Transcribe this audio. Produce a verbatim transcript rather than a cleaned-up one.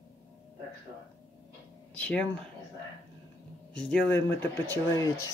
Так что, Чем не знаю. Сделаем это по-человечески.